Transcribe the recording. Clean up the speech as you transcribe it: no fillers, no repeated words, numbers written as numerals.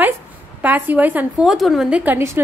Voice, passive voice and fourth one வந்து conditional.